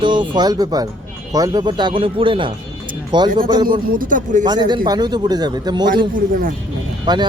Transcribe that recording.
তো foil paper, foil পেপারটা আগুনে পুড়ে না। ফয়েল পেপারের উপর মধুটা পুড়ে গেছে। পানি দেন, পানিও তো পুড়ে যাবে। তো মধু পুড়বে না। পানি।